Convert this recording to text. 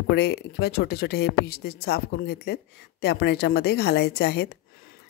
तुकडे किंवा छोटे छोटे हे पीस ते साफ करून घेतलेत, ते आपण याच्यामध्ये घालायचे आहेत.